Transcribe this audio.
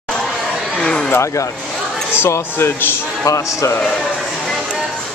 I got sausage pasta.